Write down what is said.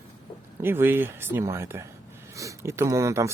І ви її знімаєте. І тому воно там.